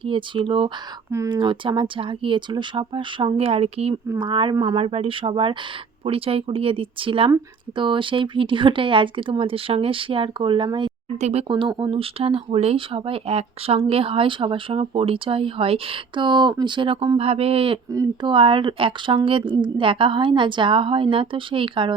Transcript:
গিয়েছিলো, হচ্ছে আমার জা গিয়েছিলো, সবার সঙ্গে আর কি মার মামার বাড়ির সবার পরিচয় করিয়ে দিচ্ছিলাম। তো সেই ভিডিওটাই আজকে তোমাদের সঙ্গে শেয়ার করলাম। দেখবে কোনো অনুষ্ঠান হলেই সবাই একসঙ্গে হয়, সবার সঙ্গে পরিচয় হয়। তো সেরকমভাবে তো আর একসঙ্গে দেখা হয় না, যাওয়া হয় না, তো সেই কারণে।